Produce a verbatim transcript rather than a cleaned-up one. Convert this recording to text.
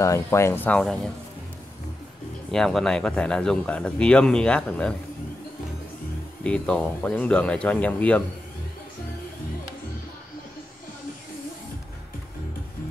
Rồi quay đằng sau cho nhé. Anh em con này có thể là dùng cả được ghi âm ghi gác được nữa. Đi tổ có những đường này cho anh em ghi âm.